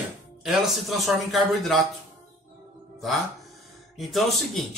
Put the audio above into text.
Ela se transforma em carboidrato, tá? Então é o seguinte.